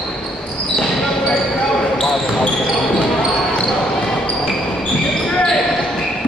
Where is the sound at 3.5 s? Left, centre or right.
Centre.